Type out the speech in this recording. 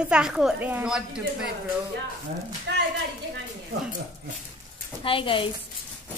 Back up there. Not Dubai, bro. Hi guys.